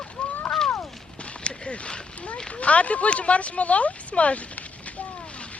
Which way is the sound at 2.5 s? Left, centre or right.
Left.